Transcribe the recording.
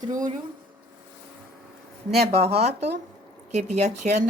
Каструлю небагато, кип'яченої.